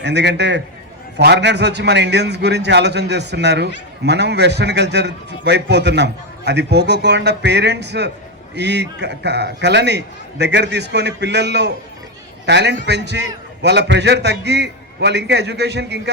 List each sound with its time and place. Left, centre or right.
0.0 s a man's voice: right